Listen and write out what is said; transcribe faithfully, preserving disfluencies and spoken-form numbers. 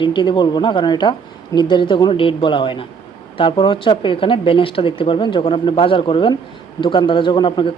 দিনটি দিয়ে বলবো না, কারণ এটা নির্ধারিত কোনো ডেট বলা হয় না। তারপর হচ্ছে আপনি এখানে ব্যালেন্সটা দেখতে পারবেন। যখন আপনি বাজার করবেন, দোকানদার যখন আপনাকে।